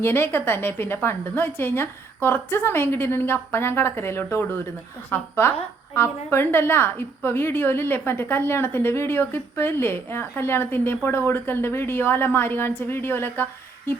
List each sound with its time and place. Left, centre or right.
0.0 s a woman's voice: left